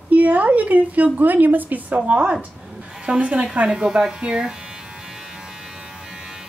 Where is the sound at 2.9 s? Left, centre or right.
Centre.